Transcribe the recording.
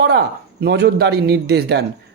কড়া নজরদারির নির্দেশ দেন।